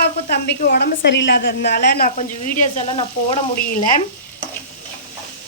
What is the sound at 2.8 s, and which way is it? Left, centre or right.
Speech, left.